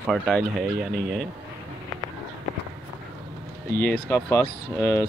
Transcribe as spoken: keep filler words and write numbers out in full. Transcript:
Fertile है या नहीं है। ये इसका फर्स्ट।